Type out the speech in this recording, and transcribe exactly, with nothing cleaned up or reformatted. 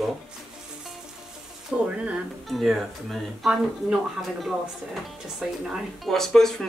Boring, isn't it? Yeah, for me. I'm not having a blast here, just so you know. Well, I suppose from